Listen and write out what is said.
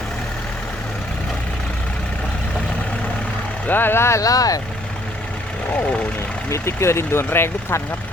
ไล่ไล่ไล่ โอ้นี่มีติ๊กเกอร์ดินด่วนแรงทุกคันครับ